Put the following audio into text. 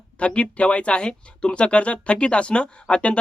थकीत ठेवायचं आहे. तुमचं कर्ज थकीत असणं अत्यंत.